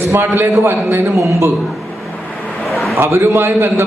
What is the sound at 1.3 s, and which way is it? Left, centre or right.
Speech, right.